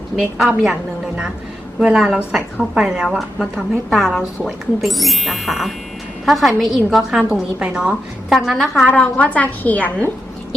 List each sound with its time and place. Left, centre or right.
0.6 s a woman's voice: centre
7.6 s a woman's voice: centre
8.3 s a woman's voice: centre
8.9 s a woman's voice: centre